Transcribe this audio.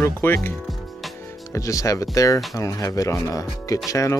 Real quick, I just have it there. I don't have it on a good channel.